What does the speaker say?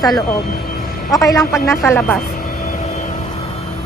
Sa loob. Okay lang pag nasa labas.